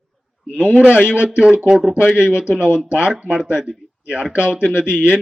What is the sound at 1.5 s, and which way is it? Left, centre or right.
Speech, right.